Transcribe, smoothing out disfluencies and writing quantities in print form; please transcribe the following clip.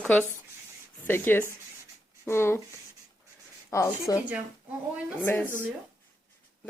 9, 8, Bir şey 6, diyeceğim. O oyun nasıl 5. yazılıyor?